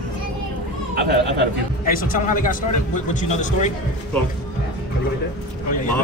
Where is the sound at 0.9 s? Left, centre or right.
Right.